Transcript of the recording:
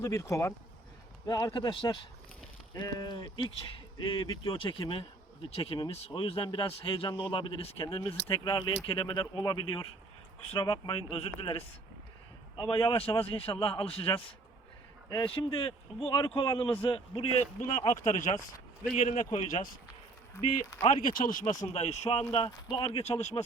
Bir kovan. Ve arkadaşlar ilk video çekimimiz. O yüzden biraz heyecanlı olabiliriz. Kendimizi tekrarlayan kelimeler olabiliyor. Kusura bakmayın, özür dileriz. Ama yavaş yavaş inşallah alışacağız. Şimdi bu arı kovanımızı buraya buna aktaracağız ve yerine koyacağız. Bir Ar-Ge çalışmasındayız şu anda. Bu Ar-Ge çalışması